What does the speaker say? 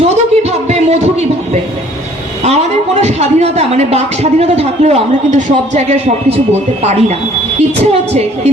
যদু কি ভাববে, মধু কি ভাববে? আমাদের কোনো স্বাধীনতা মানে বাক স্বাধীনতা থাকলেও আমরা কিন্তু সব জায়গায় সবকিছু বলতে পারি না। ইচ্ছে হচ্ছে।